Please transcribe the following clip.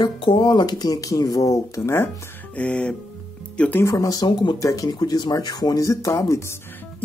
A cola que tem aqui em volta, né? Eu tenho formação como técnico de smartphones e tablets.